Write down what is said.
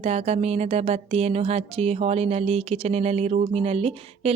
ಇದ್ದಾಗ ಮೇಣದ ಬತ್ತಿಯನ್ನು ಹಚ್ಚಿ ಹಾಲಿನಲ್ಲಿ, ಕಿಚನಿನಲ್ಲಿ, ರೂಮಿನಲ್ಲಿ.